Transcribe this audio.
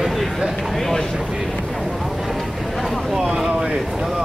哇，各位。